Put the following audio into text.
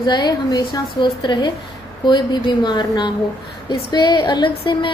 जाए, हमेशा स्वस्थ रहे, कोई भी बीमार ना हो। इस पे अलग से मैं।